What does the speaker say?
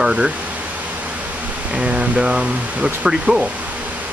Starter, and it looks pretty cool.